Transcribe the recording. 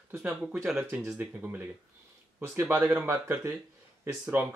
तो उसमें आपको कुछ अलग चेंजेस देखने को मिलेंगे। उसके बाद अगर हम बात करते हैं इस रोम।